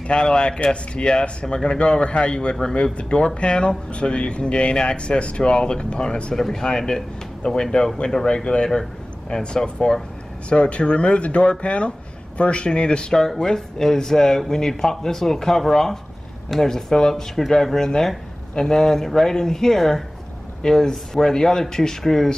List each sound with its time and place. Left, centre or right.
0.1 s speech: centre